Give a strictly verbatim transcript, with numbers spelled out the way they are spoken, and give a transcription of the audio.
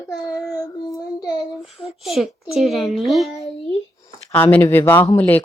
శక్తుడని. ఆమెను వివాహము లేకుండా.